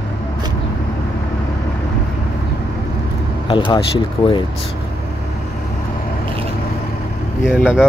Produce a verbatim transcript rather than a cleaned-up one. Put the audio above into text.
Al Hashil Kuwait. ये लगा।